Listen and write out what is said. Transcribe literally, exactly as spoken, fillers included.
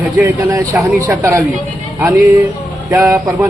ह्याची एका नाही शहानिशा करावी आणि त्याप्रमाणे.